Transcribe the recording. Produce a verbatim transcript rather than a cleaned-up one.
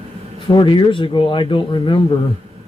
Forty years ago, I don't remember.